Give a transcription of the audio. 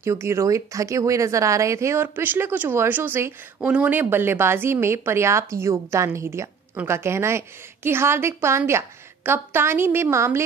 क्योंकि रोहित थके हुए नजर आ रहे थे और पिछले कुछ वर्षों से उन्होंने बल्लेबाजी में पर्याप्त योगदान नहीं दिया। उनका कहना है कि हार्दिक पांड्या कप्तानी में मामले।